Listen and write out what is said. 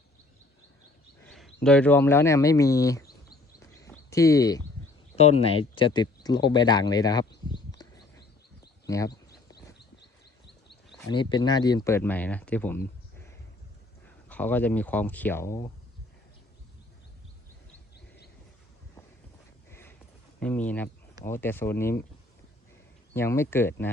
โดยรวมแล้วเนี่ยไม่มี ที่ ต้นไหนจะติดโรคใบด่างเลยนะครับ นี่ครับ อันนี้เป็นหน้าดินเปิดใหม่นะที่ผม เขาก็จะมีความเขียว ไม่มีนะครับโอ้แต่โซนนี้ ยังไม่เกิดนะ